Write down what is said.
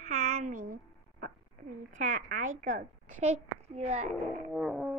Hammy, Rita, I go kick you.